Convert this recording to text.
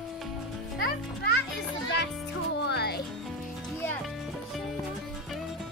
That is the best toy. Yeah.